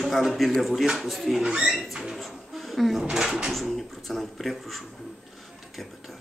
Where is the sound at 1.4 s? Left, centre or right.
Centre.